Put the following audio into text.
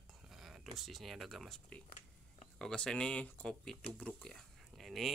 Nah, terus di sini ada gambar seperti kalau nggak salah ini kopi tubruk ya. Nah, ini.